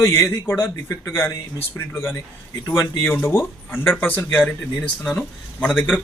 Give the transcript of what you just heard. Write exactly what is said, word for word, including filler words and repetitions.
ఏది కూడా డిఫెక్ట్ కానీ మిస్ప్రింట్లు కానీ ఎటువంటివి ఉండవు. Hundred percent guarantee నేను ఇస్తున్నాను. మన దగ్గర.